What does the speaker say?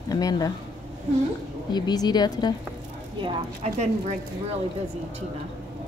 Amanda, are you busy there today? Yeah, I've been really busy, Tina.